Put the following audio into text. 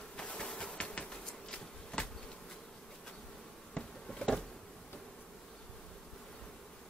(no speech)